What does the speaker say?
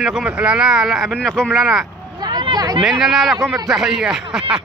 منكم لنا، منكم لنا، مننا لكم التحية.